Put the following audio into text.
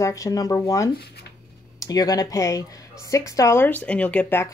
Transaction number 1, you're going to pay $6 and you'll get back